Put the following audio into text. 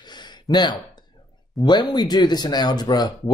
Now, when we do this in algebra,